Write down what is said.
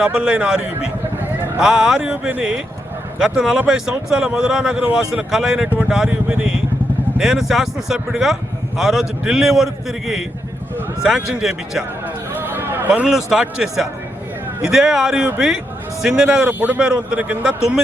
Double line RUB. ఆ ఆర్యూబీని గత 40 సంవత్సరాల మధురానగర వాసుల కల అయినటువంటి ఆర్యూబీని నేను శాసనసభ్యుడిగా ఆ రోజు ఢిల్లీ వరకు తిరిగి శాంక్షన్ చేయించా, పనులు స్టార్ట్ చేశా. ఇదే ఆర్యూబీ సింగ్నగర్ బుడమేరు వంతెన కింద 9